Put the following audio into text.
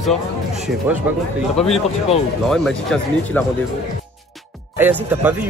Ça? Je sais pas, j'ai pas compris. T'as pas vu, il est parti par où? Non, il m'a dit 15 minutes, il a rendez-vous. Eh Yacine, t'as pas vu?